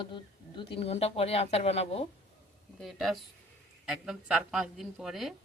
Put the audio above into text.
2-3 ঘন্টা পরে আচার বানাবো, কিন্তু এটা একদম 4-5 দিন পরে।